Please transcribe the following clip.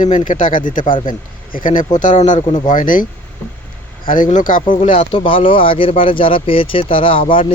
ম্যানকে টাকা দিতে পারবেন। এখানে প্রতারণার কোনো ভয় নেই। আর এগুলো কাপড়গুলো এত ভালো, আগের বারে যারা পেয়েছে তারা আবার।